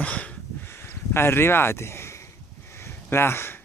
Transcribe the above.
Arrivati là.